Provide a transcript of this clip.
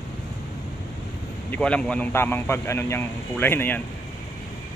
Hindi ko alam kung anong tamang pag ano niyang kulay na yan.